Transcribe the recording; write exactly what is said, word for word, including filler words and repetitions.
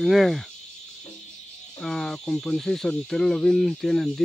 Enge ah compensation tel lovin tian an.